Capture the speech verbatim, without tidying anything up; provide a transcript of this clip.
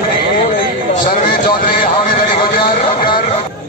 Survey Chaudhary Hamid Ali Gujjar.